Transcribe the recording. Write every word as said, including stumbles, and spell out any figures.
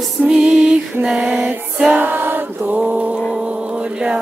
Усміхнеться доля.